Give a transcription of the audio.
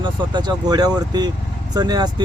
स्वतःच्या घोड्यावरती चणे असतील.